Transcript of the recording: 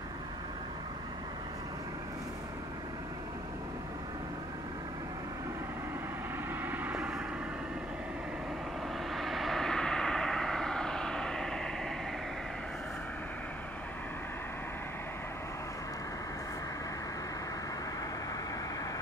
(no speech)